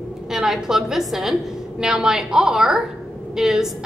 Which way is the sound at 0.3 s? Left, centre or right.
Centre.